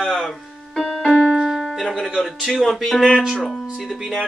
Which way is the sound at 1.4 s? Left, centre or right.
Centre.